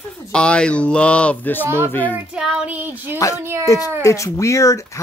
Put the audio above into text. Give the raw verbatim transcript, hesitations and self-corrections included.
I love this Robert movie. Downey Junior I, it's, it's weird.